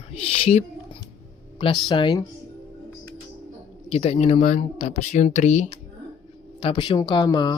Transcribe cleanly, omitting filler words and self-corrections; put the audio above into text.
Shift plus sign. Kita nyo naman. Tapos yung 3. Tapos yung comma.